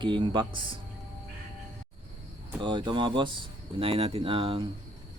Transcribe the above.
King box. So ito mga boss, unahin natin ang